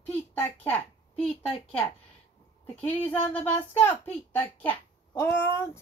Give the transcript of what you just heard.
Pete the cat, Pete the cat. The kitties on the bus go, Pete the cat. All